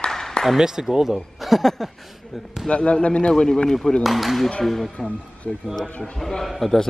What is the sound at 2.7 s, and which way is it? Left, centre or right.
Speech, left.